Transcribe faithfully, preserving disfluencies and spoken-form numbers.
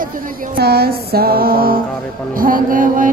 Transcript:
Tassa bhagavato.